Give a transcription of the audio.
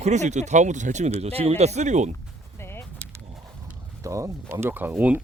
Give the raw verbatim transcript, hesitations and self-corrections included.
그럴 수 있죠. 다음부터 잘 치면 되죠. 지금 일단 three on. 네. 일단 완벽한 on.